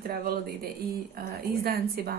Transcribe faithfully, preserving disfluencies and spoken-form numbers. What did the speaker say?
Trebalo da ide i uh, izdanci.